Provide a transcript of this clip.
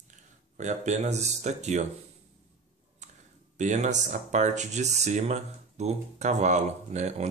Foi apenas isso daqui, ó. Apenas a parte de cima do cavalo, né?